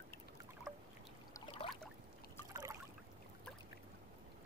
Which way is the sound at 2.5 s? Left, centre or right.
Centre.